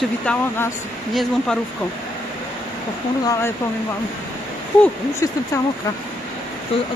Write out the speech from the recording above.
Przywitało nas niezłą parówką. Pochmurno, ale powiem wam, już jestem cała mokra. To